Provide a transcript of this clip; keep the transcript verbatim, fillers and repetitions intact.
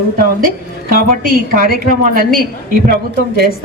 జరుగుతూ ఉంది. కాబట్టి ఈ కార్యక్రమాలన్నీ ఈ ప్రభుత్వం చేస్తా.